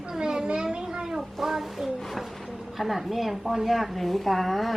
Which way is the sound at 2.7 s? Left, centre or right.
Centre.